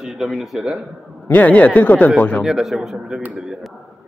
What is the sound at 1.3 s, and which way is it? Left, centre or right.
Speech, centre.